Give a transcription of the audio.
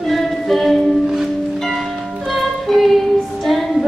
Fair, the priest and